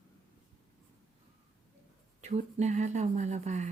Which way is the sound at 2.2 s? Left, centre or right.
Right.